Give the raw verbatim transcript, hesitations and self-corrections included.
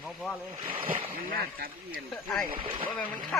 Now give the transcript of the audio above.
เขาพอเลย มันมากครับเอียน ไอ้ว่ามันมัน